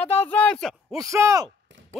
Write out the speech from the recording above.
Продолжаемся! Ушел!